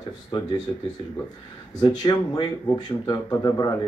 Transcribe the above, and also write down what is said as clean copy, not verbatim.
в 110 тысяч в год. Зачем мы, в общем-то, подобрали